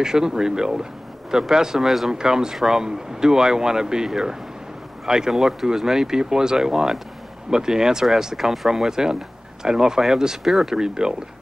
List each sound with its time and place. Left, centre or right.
0.0 s speech: centre